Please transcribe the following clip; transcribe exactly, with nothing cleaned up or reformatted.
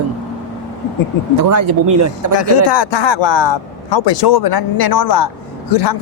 แต่คนไทยจะบ่มีเลยแต่ ก็คือถ้าถ้าหากว่าเฮาไปโชว์แบบนั้นแน่นอนว่าคือทาง